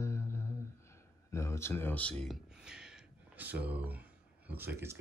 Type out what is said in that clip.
No, it's an LC. So looks like it's